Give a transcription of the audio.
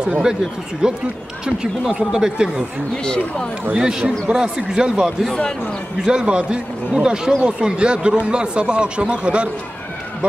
Belgesi yoktur. Çünkü bundan sonra da beklemiyoruz. Yeşil Vadi. Yeşil, burası güzel vadi. Güzel vadi. Güzel vadi. Burada şov olsun diye dronlar sabah akşama kadar.